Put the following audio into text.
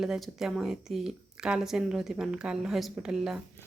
जायचो, त्यामुळे ती कालच येणार होती, पण काल हॉस्पिटलला.